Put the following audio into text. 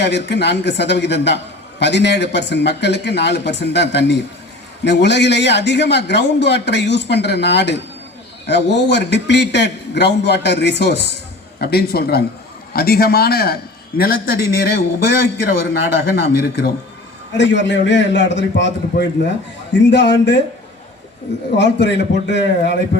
இந்தியாவிற்கு 4% தான். 17% மக்களுக்கு 4% தான் தண்ணீர். இந்த உலகிலேயே அதிகமாக கிரவுண்ட் வாட்டரை யூஸ் பண்ணுற நாடு, over depleted ground water resource அப்படின்னு சொல்கிறாங்க. அதிகமான நிலத்தடி நீரை உபயோகிக்கிற ஒரு நாடாக நாம் இருக்கிறோம். மேடைக்கு வரலையே ஒழிய எல்லா இடத்துலையும் பார்த்துட்டு போயிருந்தேன். இந்த ஆண்டு வாழ்த்துறையில் போட்டு அழைப்பு.